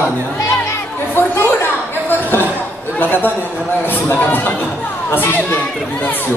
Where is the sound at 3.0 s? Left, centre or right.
Left.